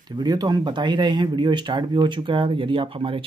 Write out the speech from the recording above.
तो वीडियो तो हम बता ही रहे हैं, वीडियो स्टार्ट भी हो चुका है। यदि आप हमारे